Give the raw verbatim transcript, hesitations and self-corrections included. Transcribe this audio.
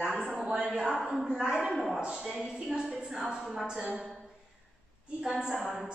Langsam rollen wir ab und bleiben dort. Stellen die Fingerspitzen auf die Matte, die ganze Hand.